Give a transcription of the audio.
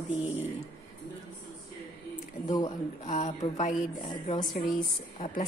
They do provide groceries plus.